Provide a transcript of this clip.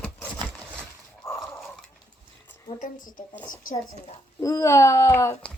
뭐든지 내가 지켜준다. 으악.